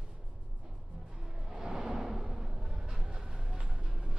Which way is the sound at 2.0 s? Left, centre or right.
Centre.